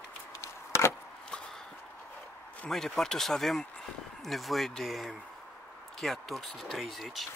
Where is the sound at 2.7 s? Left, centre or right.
Centre.